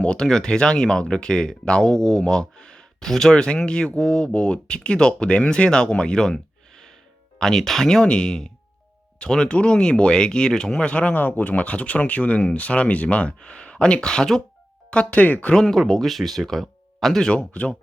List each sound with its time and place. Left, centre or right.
0.0 s speech: centre
11.1 s speech: left
15.2 s speech: left
15.5 s speech: centre
17.5 s speech: left